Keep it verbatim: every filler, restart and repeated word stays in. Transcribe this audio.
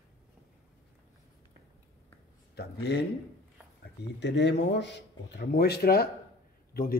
También aquí tenemos otra muestra donde